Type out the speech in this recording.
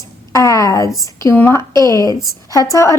As किंवा age. ह्याचा.